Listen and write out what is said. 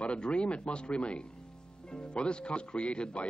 But a dream it must remain. For this car was created by